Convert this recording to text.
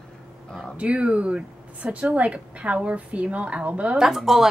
Dude, such a like power female album. That's all I